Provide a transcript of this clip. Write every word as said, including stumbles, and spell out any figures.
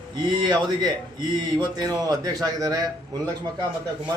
ಈ ಅವಧಿಗೆ ಈ ಇವತ್ತೇನು ಅಧ್ಯಕ್ಷ ಆಗಿದ್ದಾರೆ ಮುನ್ಲಕ್ಷ್ಮಕ್ಕ ಮತ್ತು ಕುಮಾರ್.